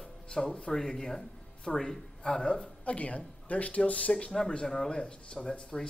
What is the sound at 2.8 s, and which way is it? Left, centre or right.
Speech, left.